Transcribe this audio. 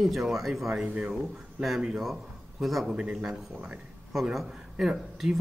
ကျွန်တော်ကအဲ့ variable ကိုလှမ်းပြီးတော့ကွင်းစကွင်းပိတ်နဲ့လှမ်းခေါ်လိုက်တယ်ဟုတ်ပြီနော်။အဲ့တော့ဒီ